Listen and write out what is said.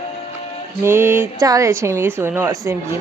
နေကျတဲ့အချိန်လေးဆိုရင်တော့အဆင်ပြေ။